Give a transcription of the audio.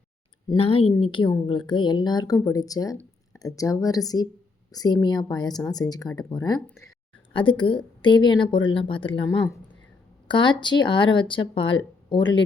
நான் இன்றைக்கி உங்களுக்கு எல்லாருக்கும் பிடிச்ச ஜவ்வரிசி சேமியா பாயாசம் தான் செஞ்சு காட்ட போகிறேன். அதுக்கு தேவையான பொருள்லாம் பார்த்துடலாமா? காய்ச்சி ஆற வச்ச பால் 1 லிட்டர்.